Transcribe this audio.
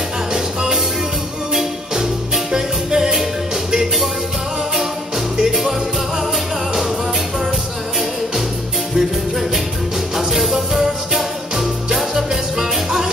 Eyes on you, baby. It was love, love at first sight. I said the first time, just bless my eyes.